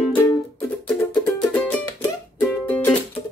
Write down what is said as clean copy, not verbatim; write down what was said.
(no speech)